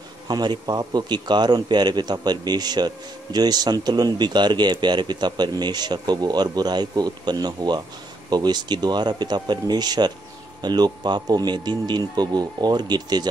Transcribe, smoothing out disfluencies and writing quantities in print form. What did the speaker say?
हमारे पापों के कारण प्यारे पिता परमेश्वर जो इस संतुलन बिगाड़ गया प्यारे पिता परमेश्वर प्रभु, और बुराई को उत्पन्न हुआ प्रभु। इसके द्वारा पिता परमेश्वर लोग पापों में दिन दिन प्रभु और गिरते जा।